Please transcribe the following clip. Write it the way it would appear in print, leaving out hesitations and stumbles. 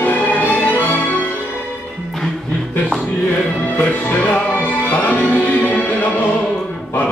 Dijiste siempre serás para mí el amor, para